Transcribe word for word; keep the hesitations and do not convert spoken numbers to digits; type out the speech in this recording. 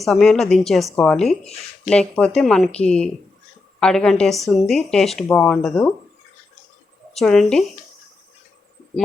సమయంలో దించేసుకోవాలి, లేకపోతే మనకి అడుగంటేస్తుంది, టేస్ట్ బాగుండదు. చూడండి.